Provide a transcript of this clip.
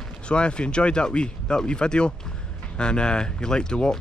So if you enjoyed that wee video and you like to walk